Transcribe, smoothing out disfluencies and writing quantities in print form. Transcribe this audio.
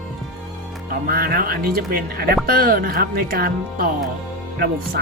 ต่อมานะครับอันนี้จะเป็นอะแดปเตอร์นะครับในการต่อระบบส